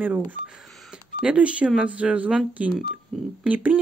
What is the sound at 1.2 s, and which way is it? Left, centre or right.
Speech, right.